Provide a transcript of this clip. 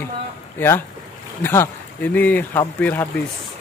Ya. Nah, ini hampir habis.